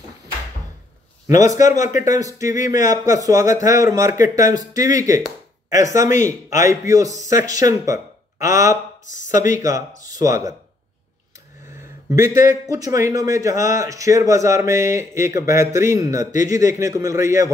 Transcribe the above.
नमस्कार, market times TV में आपका स्वागत है और market times TV के SME IPO section पर आप सभी का स्वागत। बीते कुछ महीनों में जहां शेयर बाजार में एक बेहतरीन तेजी देखने को मिल रही है,